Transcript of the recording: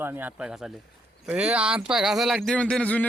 आम्ही हातपाय घासाले. तर हे हात पाय घासायला लागते म्हणते ना जुने.